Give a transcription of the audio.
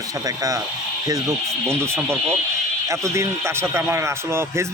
সাথে একটা ফেসবুক বন্ধুর সম্পর্ক। এতদিন তার সাথে আমার আসলে ফেসবুক।